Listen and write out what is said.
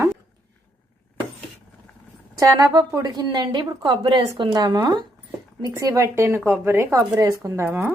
శనగపప్పు ఉడికిందండి. ఇప్పుడు కొబ్బరి వేసుకుందాము. మిక్సీ పట్టిన కొబ్బరి వేసుకుందాము.